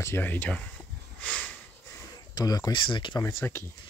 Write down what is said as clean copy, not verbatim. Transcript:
Aqui a rede, ó. Toda com esses equipamentos aqui.